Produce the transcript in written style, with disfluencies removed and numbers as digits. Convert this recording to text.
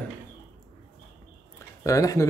نحن.